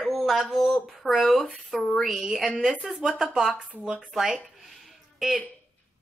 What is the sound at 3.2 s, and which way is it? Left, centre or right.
Speech, centre.